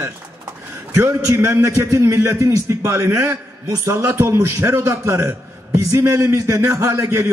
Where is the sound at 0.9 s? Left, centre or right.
Right.